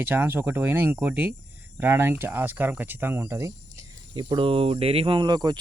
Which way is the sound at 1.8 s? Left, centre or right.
Right.